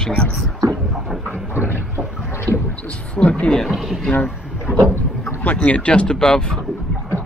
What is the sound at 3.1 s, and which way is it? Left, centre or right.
Speech, left.